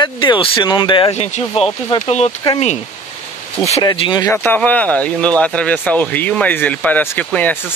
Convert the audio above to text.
Deu, se não der a gente volta e vai pelo outro caminho. O Fredinho já tava indo lá atravessar o rio, mas ele parece que conhece.